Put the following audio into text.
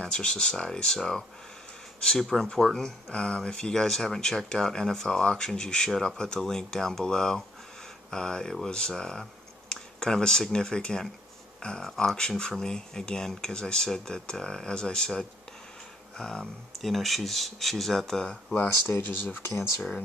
Cancer Society. So super important. If you guys haven't checked out NFL Auctions, you should. I'll put the link down below. It was kind of a significant auction for me, again, because I said that, as I said, you know, she's at the last stages of cancer.